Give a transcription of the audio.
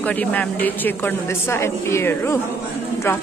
गरी म्यामले चेक गर्नुहुँदैछ एफबिएहरू ड्राफ्ट।